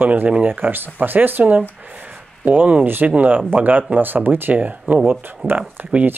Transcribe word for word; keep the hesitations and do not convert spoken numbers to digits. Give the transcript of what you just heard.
Комикс для меня кажется посредственным. Он действительно богат на события. Ну вот, да, как видите.